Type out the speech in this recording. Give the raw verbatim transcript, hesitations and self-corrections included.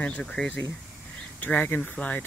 Kinds of crazy dragonfly.